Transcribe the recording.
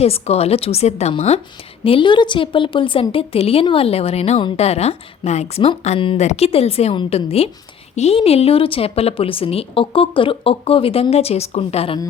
చేసుకోవాలో చూసేద్దామా? నెల్లూరు చేపల పులుసు అంటే తెలియని వాళ్ళు ఎవరైనా ఉంటారా? మ్యాక్సిమం అందరికీ తెలిసే ఉంటుంది. ఈ నెల్లూరు చేపల పులుసుని ఒక్కొక్కరు ఒక్కో విధంగా చేసుకుంటారన్నమాట.